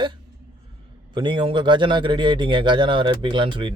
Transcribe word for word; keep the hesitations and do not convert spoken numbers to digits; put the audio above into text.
இப்போ நீங்கள் உங்கள் கஜானாக்கு ரெடி ஆகிட்டீங்க, கஜானா நிரப்பிக்கலான்னு சொல்லிட்டு.